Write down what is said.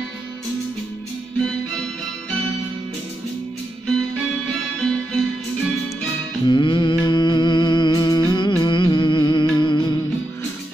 (no speech)